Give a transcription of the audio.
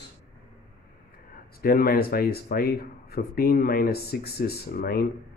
10 minus 5 is 5, 15 minus 6 is 9.